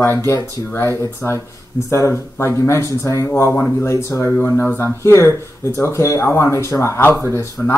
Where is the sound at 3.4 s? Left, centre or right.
Left.